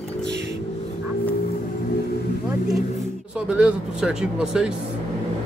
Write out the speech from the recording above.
Pessoal, beleza? Tudo certinho com vocês?